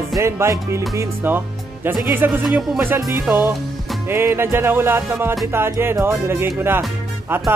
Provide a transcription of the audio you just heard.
Zenbike Philippines, no? Just in case na gusto niyo pumasyal dito, eh nandyan na ho lahat ng mga detalye, no? Nilagay ko na. At